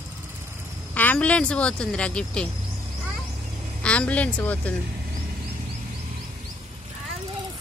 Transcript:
Ambulance పోతుందిరా gift, ambulance పోతుంది.